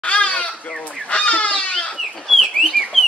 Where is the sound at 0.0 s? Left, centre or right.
Left.